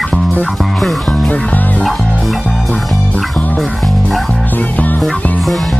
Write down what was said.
(no speech)